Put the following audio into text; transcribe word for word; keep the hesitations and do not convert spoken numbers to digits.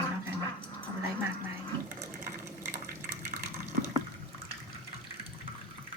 เนาะค่ะเนาะ อะไรมากมาย